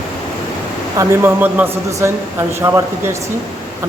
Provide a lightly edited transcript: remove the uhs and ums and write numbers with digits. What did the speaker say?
আমি মোহাম্মদ মাসুদ হোসেন, আমি সাভার থেকে এসেছি। আমি।